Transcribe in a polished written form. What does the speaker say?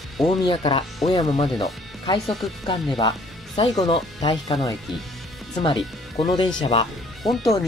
大宮から小山までの快速区間では最後の待避可能駅。つまりこの電車は本当に。